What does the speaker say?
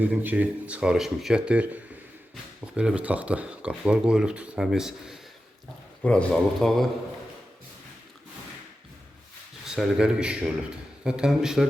Dedim ki, çıxarış mülkiyyətdir. Bax, belə bir taxta qapılar qoyulubdur, təmiz. Bura zal otağı. Çox səliqəli iş görülübdür. Və təmir işləri.